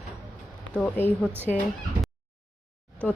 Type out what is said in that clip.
তো এই হচ্ছে। তো।